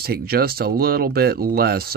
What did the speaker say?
Take just a little bit less.